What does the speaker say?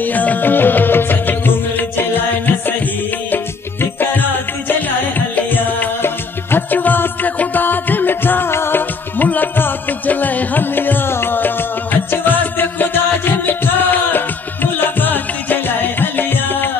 سڄي عمر جي لاءِ نه سهي، هڪ رات جي لاءِ هليا. اچ واسطي خدا جي مٺا، ملاقات جي لاءِ هليا. اچ واسطي خدا جي مٺا، ملاقات جي لاءِ هليا.